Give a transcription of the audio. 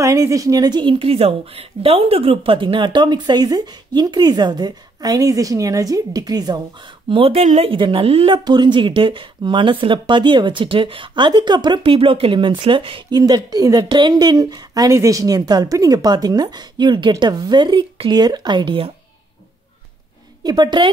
Ionisation energy increase ஆகும். Down the group பார்த்தீங்கன்னா atomic size increase ஆகுது, ionisation energy degrees ஆகும். முதல்ல இதை நல்லா புரிஞ்சுக்கிட்டு மனசில் பதிய வச்சுட்டு அதுக்கப்புறம் பி பிளாக் எலிமெண்ட்ஸில் இந்த ட்ரெண்ட் இன் அயனைசேஷன் என்தால்பி நீங்கள் பார்த்தீங்கன்னா you will get a very clear idea. இப்போ ட்ரெண்ட்